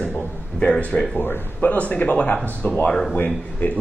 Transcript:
Simple, very straightforward. But let's think about what happens to the water when it